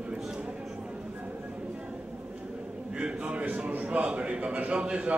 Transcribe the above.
Lieutenant de vaisseau joint de l'état-major des